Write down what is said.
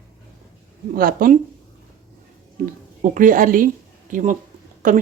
मग आपण उकळी आली की मग कमी.